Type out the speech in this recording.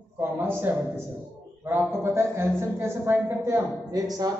comma 77। और आपको पता है एलसीएम कैसे फाइंड करते हैं हम, एक साथ।